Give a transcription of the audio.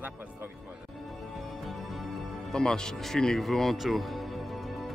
Zapas zrobić może. Tomasz silnik wyłączył.